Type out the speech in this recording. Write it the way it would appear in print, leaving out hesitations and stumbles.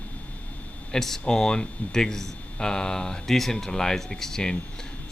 its own decentralized exchange.